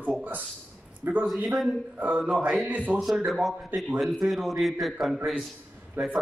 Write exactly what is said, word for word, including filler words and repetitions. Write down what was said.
Focus. Because even uh, you know, highly social democratic, welfare-oriented countries, like for